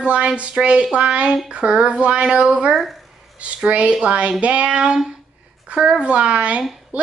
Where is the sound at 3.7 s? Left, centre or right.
Right.